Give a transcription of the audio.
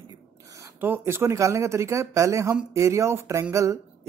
तो इसको निकालने का तरीका है, पहले हम area of triangle.